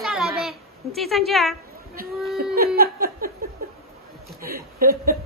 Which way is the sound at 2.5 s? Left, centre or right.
Right.